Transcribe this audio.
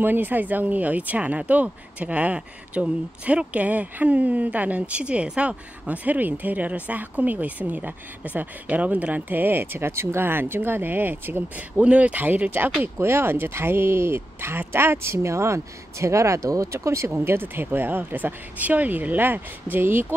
주머니 사정이 여의치 않아도 제가 좀 새롭게 한다는 취지에서 새로 인테리어를 싹 꾸미고 있습니다. 그래서 여러분들한테 제가 중간중간에 지금 오늘 다이를 짜고 있고요. 이제 다이 다 짜지면 제가라도 조금씩 옮겨도 되고요. 그래서 10월 1일 날 이제 이